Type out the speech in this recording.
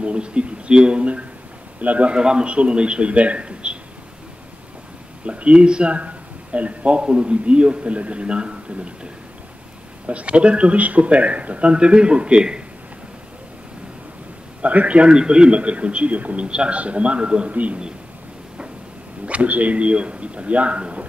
Un'istituzione e la guardavamo solo nei suoi vertici. La Chiesa è il popolo di Dio pellegrinante nel tempo. Ho detto riscoperta, tant'è vero che parecchi anni prima che il concilio cominciasse, Romano Guardini, un genio italiano,